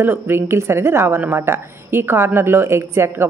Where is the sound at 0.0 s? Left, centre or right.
Right.